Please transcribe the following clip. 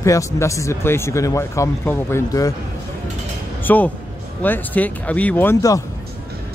Person, this is the place you're going to want to come probably and do. So let's take a wee wander.